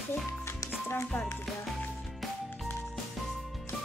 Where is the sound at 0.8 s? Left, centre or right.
Left.